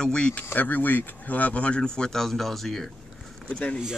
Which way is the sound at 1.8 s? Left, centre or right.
Centre.